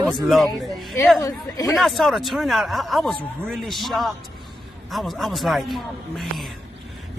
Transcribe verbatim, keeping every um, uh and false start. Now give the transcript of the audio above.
Was lovely. It was, When I saw the turnout, I, I was really shocked. I was, I was like, man.